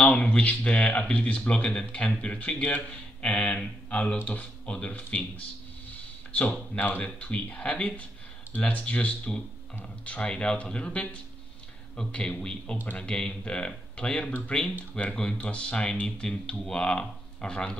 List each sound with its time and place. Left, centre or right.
0.0 s speech: left
7.0 s speech: left